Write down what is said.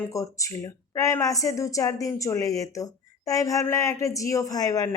করছিল, প্রায় মাসে 2-4 দিন চলে যেত। তাই ভাবলাম একটা জিও ফাইবার।